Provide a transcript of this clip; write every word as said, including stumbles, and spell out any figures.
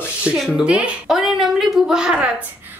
Şimdi, Şimdi bu? En önemli bu baharat.